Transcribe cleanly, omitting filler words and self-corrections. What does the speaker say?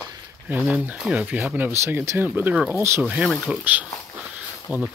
And then, you know, if you happen to have a second tent, but there are also hammock hooks on the